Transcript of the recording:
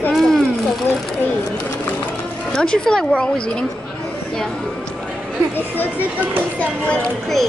Whipped cream. Don't you feel like we're always eating? Yeah. This looks like a piece of whipped cream.